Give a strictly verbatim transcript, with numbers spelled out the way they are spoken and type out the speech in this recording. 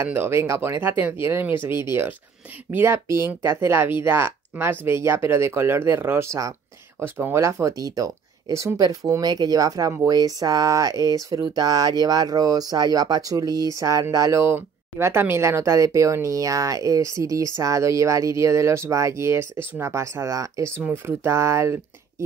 Venga, poned atención en mis vídeos. Vida Pink te hace la vida más bella, pero de color de rosa. Os pongo la fotito. Es un perfume que lleva frambuesa, es fruta, lleva rosa, lleva pachulí, sándalo. Lleva también la nota de peonía, es irisado, lleva lirio de los valles, es una pasada, es muy frutal. Y